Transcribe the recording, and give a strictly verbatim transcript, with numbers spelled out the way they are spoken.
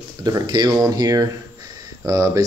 A different cable on here. Uh,